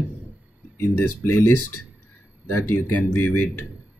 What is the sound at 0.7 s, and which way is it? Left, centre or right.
Speech, left.